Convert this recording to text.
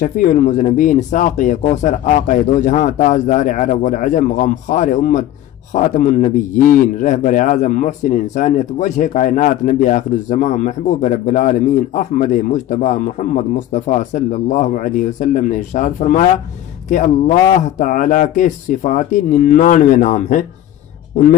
शफ़ीउल मुज़नबीन, साक़ी कौसर, आक़ा दो जहाँ, ताजदार अरब वल अजम, ग़मख़ार उम्मत, ख़ातमुन नबिय्यीन, रहबर आज़म, मुहसिन इंसानियत, वजह कायनात, नबी आखिरुज़्ज़मां, महबूब रब्बिल आलमीन, अहमद मुज्तबा मोहम्मद मुस्तफ़ा सल्लल्लाहु अलैहि वसल्लम ने इरशाद फरमाया कि अल्लाह ताला के सिफ़ाती 99 नाम हैं। उनमें।